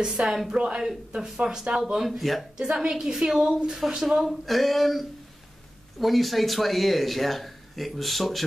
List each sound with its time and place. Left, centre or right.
0.0 s a woman's voice: centre
2.0 s speech: centre
2.6 s a woman's voice: centre
4.3 s speech: centre